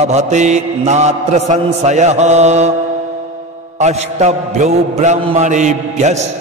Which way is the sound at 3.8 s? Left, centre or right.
Right.